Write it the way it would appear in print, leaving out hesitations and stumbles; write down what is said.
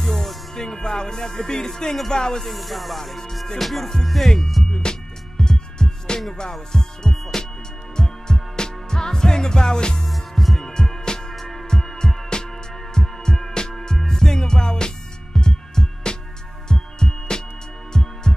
Yours, sting of ours. It be the sting of ours. It's a beautiful thing. Sting of ours. So don't fuck with thing, alright? Sting of ours. Sting of ours. Sting of ours.